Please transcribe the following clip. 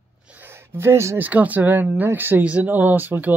This has got to end next season or else we'll go